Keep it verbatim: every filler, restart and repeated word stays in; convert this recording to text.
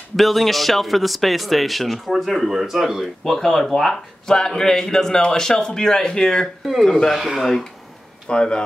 Building a shelf for the space station. There's cords everywhere. It's ugly. What color? Black? Black, gray, he doesn't know. A shelf will be right here. Come back in like five hours.